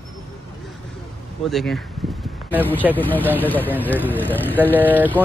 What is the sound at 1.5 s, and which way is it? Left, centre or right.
A man's voice, centre.